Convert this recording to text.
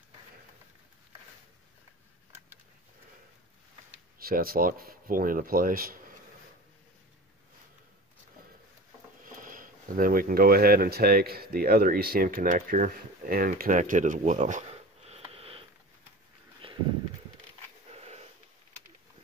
See, that's locked fully into place. And then we can go ahead and take the other ECM connector and connect it as well.